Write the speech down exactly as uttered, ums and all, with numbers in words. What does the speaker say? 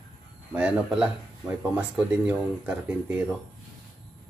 May ano pala, may pamasko din yung karpintero.